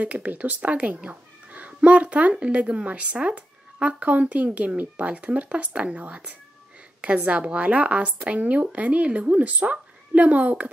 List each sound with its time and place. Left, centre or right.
0.0 s speech: right